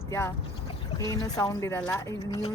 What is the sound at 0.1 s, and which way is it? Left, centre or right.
Speech, centre.